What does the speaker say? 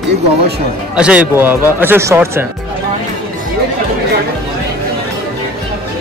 ये guava short. अच्छा ये गुआवा, अच्छा शॉर्ट्स हैं।